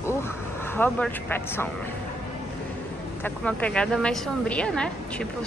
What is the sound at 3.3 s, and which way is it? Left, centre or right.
A woman's voice, centre.